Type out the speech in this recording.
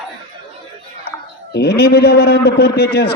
8వ రౌండ్ పూర్తి.